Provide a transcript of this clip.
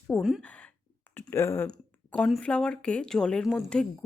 Spoon কর্নফ্লাওয়ারকে জলের মধ্যে।